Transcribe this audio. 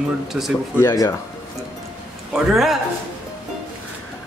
Word to say before? Yeah, go. Order up.